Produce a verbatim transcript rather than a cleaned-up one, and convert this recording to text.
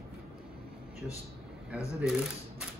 Just as it is.